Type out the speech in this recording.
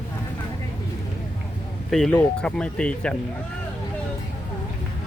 ตีลูกครับไม่ตีจันทร์